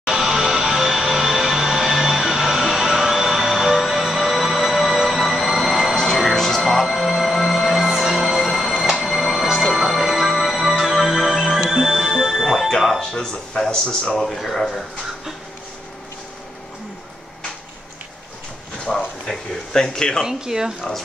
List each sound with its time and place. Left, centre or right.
0.1 s music: centre
13.0 s speech: centre
14.1 s speech: centre
18.9 s speech: centre
20.2 s speech: centre